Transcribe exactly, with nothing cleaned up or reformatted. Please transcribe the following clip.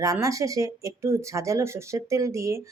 রান্না শেষে একটু ঝাঁঝালো সর্ষের তেল দিয়ে।